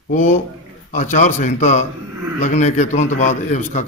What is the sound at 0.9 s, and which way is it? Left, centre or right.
A man's voice, left.